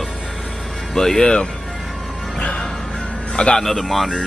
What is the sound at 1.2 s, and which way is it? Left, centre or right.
Speech, left.